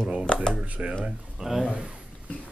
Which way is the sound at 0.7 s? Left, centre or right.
Right.